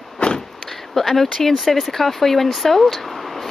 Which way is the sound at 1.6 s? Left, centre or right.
Centre.